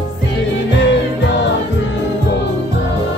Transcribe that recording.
Senin evladın olmak.